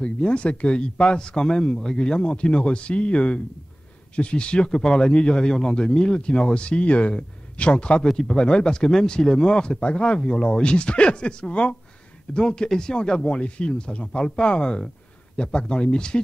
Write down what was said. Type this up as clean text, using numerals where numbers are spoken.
Truc bien, c'est qu'il passe quand même régulièrement. Tino Rossi, je suis sûr que pendant la nuit du réveillon de l'an 2000, Tino Rossi chantera Petit Papa Noël, parce que même s'il est mort, c'est pas grave, on l'a enregistré assez souvent. Donc, et si on regarde, bon, les films, ça j'en parle pas, il n'y a pas que dans les Misfits.